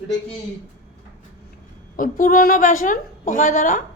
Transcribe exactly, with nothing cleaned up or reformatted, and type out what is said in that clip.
এটা কি? ওই পুরোনো বেসন পোকায় ধরা।